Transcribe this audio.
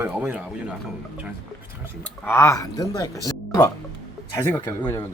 어머니랑 아버지는 한번 전화해서 부탁할 수 있나? 아, 안 된다니까. 잘 생각해. 왜냐면.